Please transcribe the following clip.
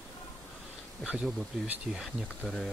Я хотел бы привести некоторые